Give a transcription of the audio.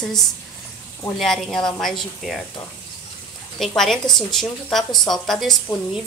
Vocês olharem ela mais de perto, ó. Tem 40 centímetros, tá, pessoal? Tá disponível.